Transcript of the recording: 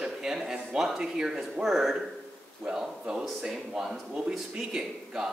Him and want to hear His word, well, those same ones will be speaking God's